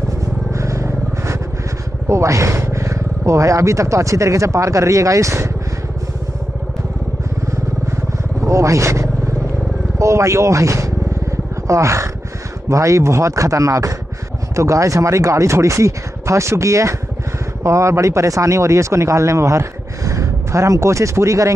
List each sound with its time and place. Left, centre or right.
0.2 s vehicle: right
2.0 s speech: right
7.8 s vehicle: right
9.9 s speech: right